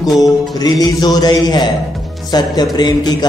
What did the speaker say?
को रिलीज हो रही है। सत्य प्रेम की।